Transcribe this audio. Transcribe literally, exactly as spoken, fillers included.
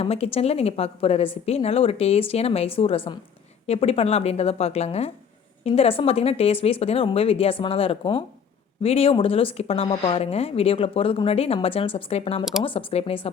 நம்ம கிச்சனில் நீங்கள் பார்க்க போகிற ரெசிபி நல்ல ஒரு டேஸ்டியான மைசூர் ரசம் எப்படி பண்ணலாம் அப்படின்றத பார்க்கலாங்க. இந்த ரசம் பார்த்திங்கன்னா டேஸ்ட் வைஸ் பார்த்திங்கன்னா ரொம்பவே வித்தியாசமானதாக இருக்கும். வீடியோ முடிஞ்சளவு ஸ்கிப் பண்ணாமல் பாருங்கள். வீடியோக்குள்ளே போகிறதுக்கு முன்னாடி நம்ம சேனல் சப்ஸ்கிரைப் பண்ணாமல் இருக்கவங்க சப்ஸ்கிரைப் பண்ணி.